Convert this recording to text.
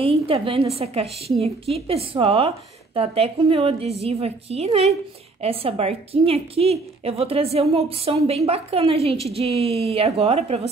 Tá vendo essa caixinha aqui, pessoal? Tá até com o meu adesivo aqui, né? Essa barquinha aqui, eu vou trazer uma opção bem bacana, gente, de agora pra